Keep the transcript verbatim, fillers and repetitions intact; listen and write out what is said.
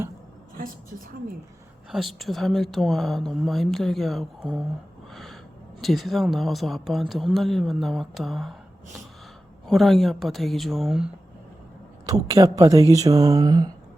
사십 주 삼 일. 사십 주 삼 일 동안 엄마 힘들게 하고 이제 세상 나와서 아빠한테 혼날 일만 남았다. 호랑이 아빠 대기 중. 토끼 아빠 대기 중.